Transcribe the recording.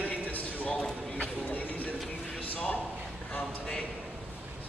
Dedicate this to all of the beautiful ladies that we just saw today.